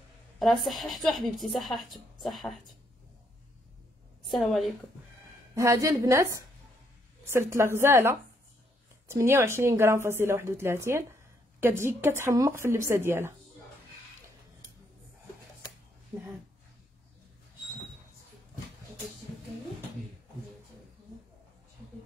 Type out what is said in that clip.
راه صححتو حبيبتي، صححتو صححتو. السلام عليكم. هذه البنات سرت الغزالة 28 غرام فاصلة 31، كتجي كتحمق في اللبسه ديالها. نعم.